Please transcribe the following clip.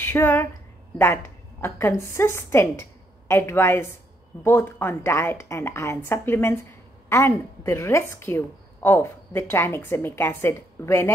Sure that a consistent advice both on diet and iron supplements and the rescue of the tranexamic acid whenever.